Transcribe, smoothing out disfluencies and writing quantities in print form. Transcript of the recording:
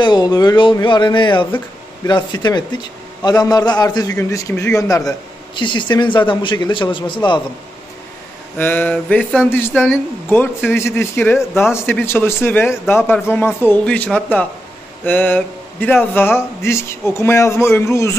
Oldu, böyle olmuyor. Arenaya yazdık. Biraz sitem ettik. Adamlar da ertesi gün diskimizi gönderdi. Ki sistemin zaten bu şekilde çalışması lazım. Western Digital'in Gold serisi diskleri daha stabil çalıştığı ve daha performanslı olduğu için, hatta biraz daha disk okuma yazma ömrü uzun.